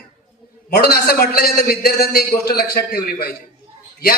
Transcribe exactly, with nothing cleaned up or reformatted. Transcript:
म्हणून असं म्हटलं जातं, विद्यार्थ्यांनी एक गोष्ट लक्षात ठेवली पाहिजे. या.